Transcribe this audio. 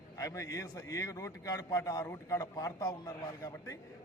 ఆమె ఏ రోడ్డు కాడ పాట ఆ రోడ్డు కాడ పాడుతూ ఉన్నారు వాళ్ళు. కాబట్టి.